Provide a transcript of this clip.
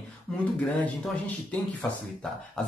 Muito grande. Então a gente tem que facilitar.